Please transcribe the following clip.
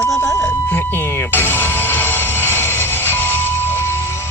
Not that bad.